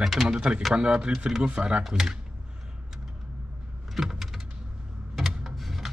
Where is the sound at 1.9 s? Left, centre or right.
Centre.